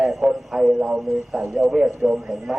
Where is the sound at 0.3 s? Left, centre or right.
Centre.